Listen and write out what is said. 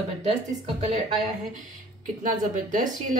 ज़बरदस्त इसका कलर आया है, कितना ज़बरदस्त ये।